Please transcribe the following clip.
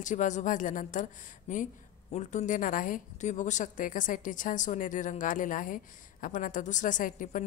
बाजू भाजल्यानंतर मी उलटून देणार आहे. तुम्ही बघू शकता एका साईडने छान सोनेरी रंग आलेला आहे. आपण आता दुसऱ्या साईडने पण.